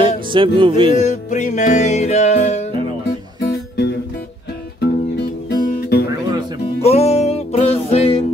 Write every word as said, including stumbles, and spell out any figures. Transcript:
Sempre novinho. De primeira. Com prazer.